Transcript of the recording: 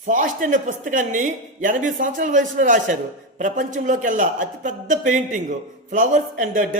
Fast అనే పుస్తకాన్ని 80 సంవత్సరాల వయసులో రాశారు. ప్రపంచంలోకెల్లా అతిపెద్ద painting flowers and the.